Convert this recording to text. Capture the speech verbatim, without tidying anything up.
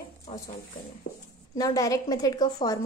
और सॉल्व करना है। Now direct method का फॉर्मूला।